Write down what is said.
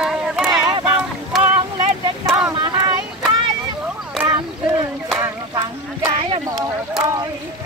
Mẹ bồng con lên trên non mà hai tay, cảm thương chàng phận gái mồ côi.